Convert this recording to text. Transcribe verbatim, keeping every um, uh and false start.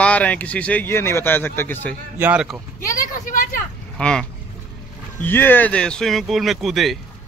आ रहे हैं किसी से, ये नहीं बताया सकता किससे। यहाँ रखो, ये देखो शिवाचा। हाँ ये दे स्विमिंग पूल में कूदे।